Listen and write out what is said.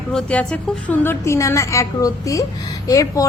রতি আছে, খুব সুন্দর 3 আনা 1 রতি। এরপর।